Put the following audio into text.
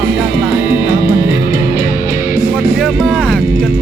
อย่างหลายนะครับวันนี้ คนเยอะมากจน